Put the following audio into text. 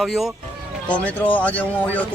આવ્યો. તો મિત્રો, આજે હું આવ્યો.